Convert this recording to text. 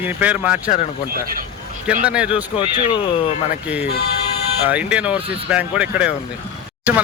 దీని పేరు మార్చారనుకుంటా. కిందనే చూసుకోవచ్చు, మనకి Indian overseas bank కూడా ఇక్కడే ఉంది.